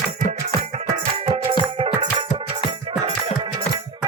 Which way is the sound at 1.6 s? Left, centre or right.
Right.